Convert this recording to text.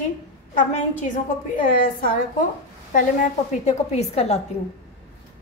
अब मैं इन चीज़ों को सारे को पहले मैं पपीते को पीस कर लाती हूँ।